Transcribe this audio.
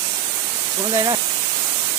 Ua ntej na.